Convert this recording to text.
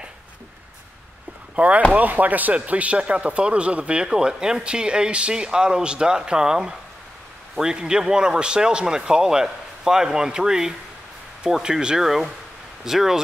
All right, well, like I said, please check out the photos of the vehicle at mtacautos.com, or you can give one of our salesmen a call at 513-420-0000.